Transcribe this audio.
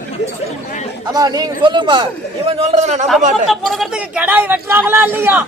ஆமா, நீங்க சொல்லுங்கம்மா. இவன் சொல்றத நான் நம்ப மாட்டேன். புறக்கிறதுக்கு கெடாய் வெட்டுறாங்களா இல்லையா?